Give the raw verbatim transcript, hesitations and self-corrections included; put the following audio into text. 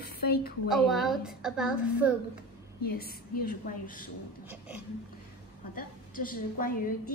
Fake way. About about food. Yes，又是关于食物的。嗯，好的，这是关于第。